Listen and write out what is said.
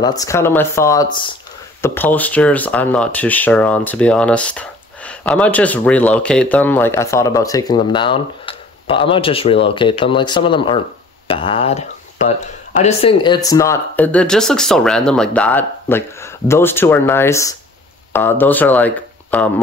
That's kind of my thoughts. The posters, I'm not too sure on, to be honest. I might just relocate them. Like, I thought about taking them down, but I might just relocate them. Like, some of them aren't bad, but I just think it's not, it just looks so random like that. Like, those two are nice. Those are like